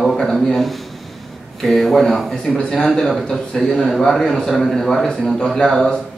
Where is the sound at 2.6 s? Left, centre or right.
Centre.